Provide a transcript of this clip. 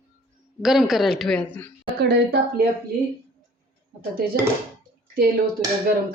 गरम करायला ठेवूया. आता कढई तापली आपली, आता त्याच्यात तेल ओतूया गरम.